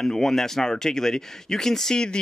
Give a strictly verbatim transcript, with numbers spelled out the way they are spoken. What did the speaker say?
One that's not articulated. You can see the